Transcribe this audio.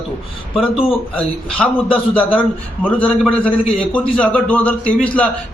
परंतु हा मुद्दा सुद्धा, कारण मनोज जरांगे पाटील सांगितलं की 29 ऑगस्ट 2023ला.